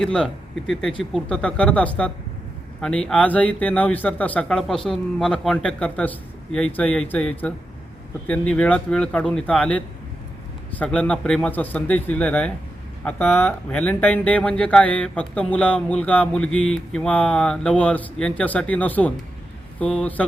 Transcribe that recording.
सांगितलं की ते त्याची पूर्तता करत असतात आणि आजही ते न विसरता सकाळपासून मला कॉन्टॅक्ट करतात, यायचं, यायचं, यायचं. तर त्यांनी वेळात वेळ काढून इथं आलेत, सगळ्यांना प्रेमाचा संदेश दिलेला आहे. आता व्हॅलेंटाईन डे म्हणजे काय आहे, फक्त मुलगा मुलगी किंवा लवर्स यांच्यासाठी नसून तो.